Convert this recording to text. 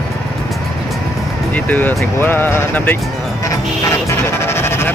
Đi từ thành phố Nam Định.